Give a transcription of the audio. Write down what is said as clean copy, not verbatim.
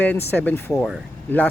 774. Last.